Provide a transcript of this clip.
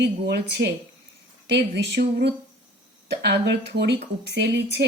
ગોળ છે. તે વિષુવવૃત્ત આગળ થોડીક ઉપસેલી છે.